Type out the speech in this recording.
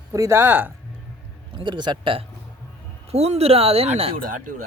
புரியுதா? எங்கே இருக்கு சட்டை? பூந்துராத என்ன? ஆட்டி விடு, ஆட்டி விடு.